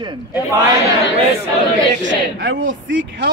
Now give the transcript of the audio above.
If I am at risk of eviction, I will seek help.